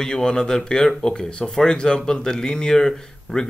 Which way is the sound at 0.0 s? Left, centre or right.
Centre.